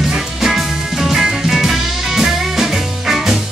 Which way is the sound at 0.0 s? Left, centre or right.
Centre.